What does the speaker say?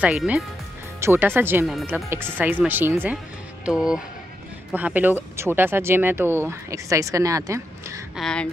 Side में छोटा सा जिम है, मतलब एक्सरसाइज मशीन्स हैं, तो वहाँ पे लोग, छोटा सा जिम है तो एक्सरसाइज करने आते हैं। एंड।